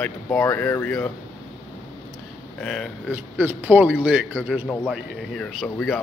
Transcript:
Like the bar area, and it's poorly lit because there's no light in here. So we got